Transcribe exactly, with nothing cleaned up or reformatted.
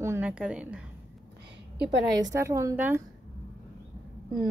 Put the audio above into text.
Una cadena. Y para esta ronda.